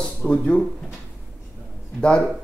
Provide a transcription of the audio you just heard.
Studiu, dar.